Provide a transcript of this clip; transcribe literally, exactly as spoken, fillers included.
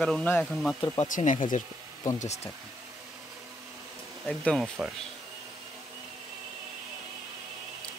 ওড়না এখন মাত্র পাচ্ছেন এক হাজার পঞ্চাশ টাকা, একদম অফার।